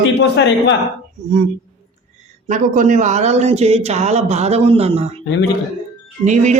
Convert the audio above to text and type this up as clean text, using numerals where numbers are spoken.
Tea పోస్తారు ఎక్కువ. నాకు కొన్ని వారాల నుంచి చాలా బాధగా ఉందన్న. ఏమిటికి? నీ వీడియో.